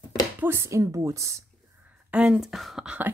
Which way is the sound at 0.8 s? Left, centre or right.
Right.